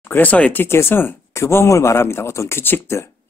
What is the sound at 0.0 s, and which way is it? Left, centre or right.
Speech, left.